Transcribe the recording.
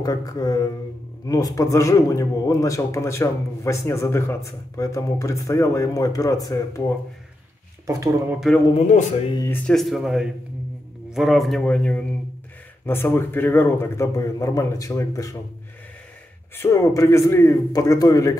Как нос подзажил у него, он начал по ночам во сне задыхаться. Поэтому предстояла ему операция по повторному перелому носа и, естественно, выравниванию носовых перегородок, дабы нормально человек дышал. Все, его привезли, подготовили.